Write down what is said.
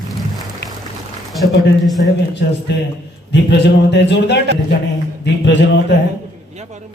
पाटीलजी साहेब यांच्या हस्ते दीप प्रज्वलन होत आहे. जोरदार ठिकाणी दीप प्रज्वलन होत आहे.